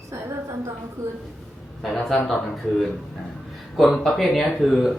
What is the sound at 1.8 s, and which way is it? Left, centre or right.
Speech, centre.